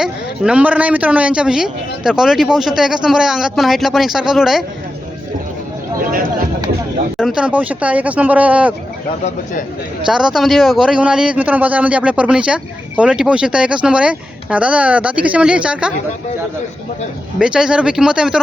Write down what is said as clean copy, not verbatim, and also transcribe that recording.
Number नाही मित्रांनो यांच्यापाशी. तर क्वालिटी पाहू शकता, एकच नंबर आहे. अंगात पण हाईटला पण एकसारखा जोड आहे. तर मित्रांनो, पाहू शकता, एकच नंबर. चार दातामध्ये गोरे घेऊन आली आहेत मित्रांनो बाजारामध्ये आपल्या परभणीच्या. क्वालिटी पाहू शकता, एकच नंबर आहे. दादा, दाती कशी म्हणली? चार का? 42,000 रुपये किंमत आहे मित्रांनो.